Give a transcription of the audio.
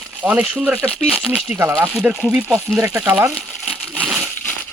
অনেক সুন্দর একটা পিচ মিষ্টি কালার, আপুদের খুবই পছন্দের একটা কালার।